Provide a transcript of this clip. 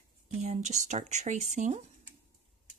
And just start tracing.